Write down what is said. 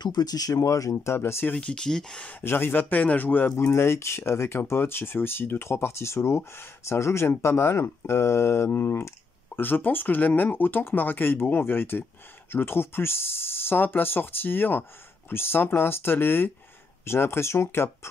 tout petit chez moi, j'ai une table assez rikiki. J'arrive à peine à jouer à Boon Lake avec un pote, j'ai fait aussi 2-3 parties solo. C'est un jeu que j'aime pas mal. Je pense que je l'aime même autant que Maracaibo en vérité. Je le trouve plus simple à sortir, plus simple à installer. J'ai l'impression qu'à